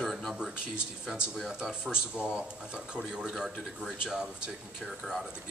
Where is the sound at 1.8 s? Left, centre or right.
Centre.